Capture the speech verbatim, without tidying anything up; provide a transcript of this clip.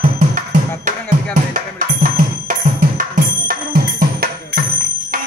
കർപ്പൂരം കത്തിക്കാറായി, എല്ലാവരും വിളിച്ചു.